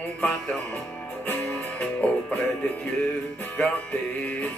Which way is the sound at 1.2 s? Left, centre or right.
Left.